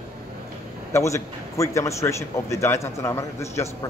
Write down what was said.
That was a quick demonstration of the Diaton tonometer. This is just a